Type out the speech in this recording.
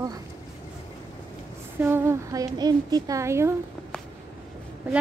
So, ayan, empty tayo. Wala.